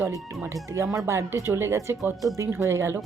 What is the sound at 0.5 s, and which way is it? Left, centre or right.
A woman's voice, right.